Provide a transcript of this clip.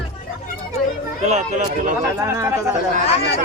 चला चला चला.